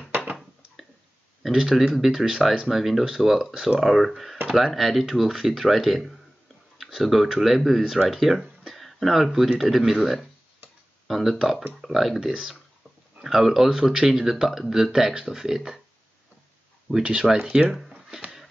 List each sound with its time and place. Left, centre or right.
1.4 s speech: centre
12.3 s speech: centre
17.0 s speech: centre
17.8 s a sound: centre